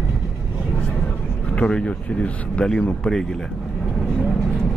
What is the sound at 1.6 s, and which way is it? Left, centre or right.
Speech, centre.